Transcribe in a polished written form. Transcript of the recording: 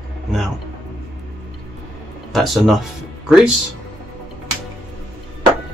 Now, that's enough grease.